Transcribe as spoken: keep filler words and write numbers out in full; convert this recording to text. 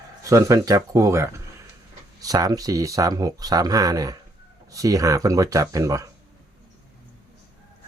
ส่วนเพิ่นจับคู่ก็ สามสี่สามหกสามห้าเนี่ย สี่ห้าเพิ่นบ่จับเห็นบ่